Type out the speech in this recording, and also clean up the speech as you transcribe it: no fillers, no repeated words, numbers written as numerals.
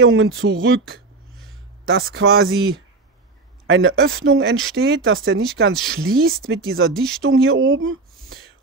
Zurück, dass quasi eine Öffnung entsteht, dass der nicht ganz schließt mit dieser Dichtung hier oben.